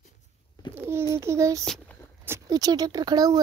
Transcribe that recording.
ये देखिए गाइस, पीछे ट्रैक्टर खड़ा हुआ।